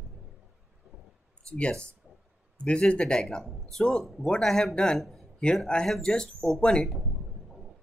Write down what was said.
So yes, this is the diagram. So what I have done here, I have just opened it.